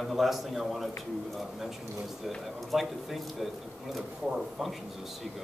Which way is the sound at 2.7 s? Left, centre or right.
Centre.